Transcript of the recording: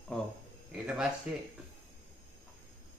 ඔව්. ඊට පස්සේ.